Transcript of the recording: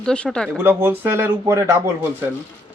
1400 টাকা। এগুলো হোলসেলের উপরে ডাবল হোলসেল।